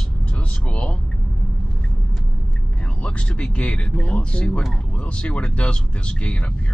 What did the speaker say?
To the school, and it looks to be gated. We'll see what it does with this gate up here.